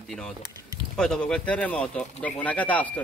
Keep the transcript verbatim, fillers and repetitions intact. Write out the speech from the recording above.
Di Noto. Poi dopo quel terremoto, dopo una catastrofe,